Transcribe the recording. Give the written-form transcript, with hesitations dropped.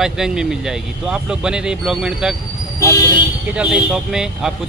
Price range में मिल जाएगी। तो आप लोग बने रहिए ब्लॉग में तक, आपको लेके चलते हैं शॉप में, आपको।